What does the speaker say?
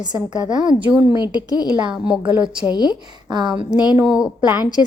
చేసాం కదా, జూన్ మీటికి ఇలా మొగ్గలు వచ్చాయి. నేను ప్లాన్ చేసి.